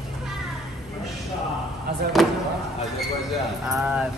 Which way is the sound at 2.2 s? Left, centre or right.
Centre.